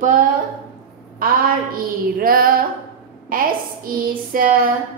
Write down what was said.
P, R, E, R, S, E, S.